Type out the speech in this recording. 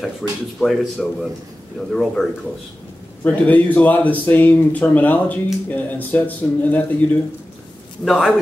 Tex Richards players, so they're all very close. Rick, do they use a lot of the same terminology and sets and that you do? No, I would.